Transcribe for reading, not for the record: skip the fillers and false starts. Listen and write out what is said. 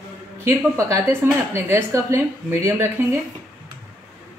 खीर को पकाते समय अपने गैस का फ्लेम मीडियम रखेंगे।